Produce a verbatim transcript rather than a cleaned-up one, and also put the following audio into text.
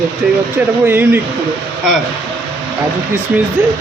দেখতেই পাচ্ছি, এটা পুরো ইউনিক পুরো। হ্যাঁ। কাজু কিশমিশ দিয়ে।